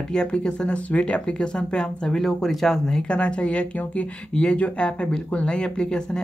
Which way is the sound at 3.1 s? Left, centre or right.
Left.